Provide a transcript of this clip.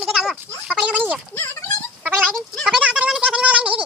બીજો ચાલુ. પકોડીનો બની ગયો. પકોડી લાવી દી. પકોડી તો આવતા રવિવારે ત્યાં શનિવારે લાવી.